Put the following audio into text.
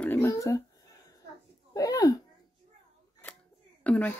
Really matter. But yeah, I'm gonna make